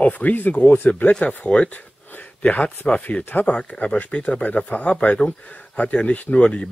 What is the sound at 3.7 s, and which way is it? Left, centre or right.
Speech, left.